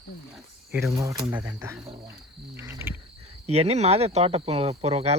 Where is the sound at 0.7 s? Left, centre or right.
Centre.